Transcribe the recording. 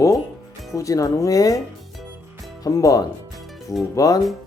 후진한 후에 한 번, 두 번,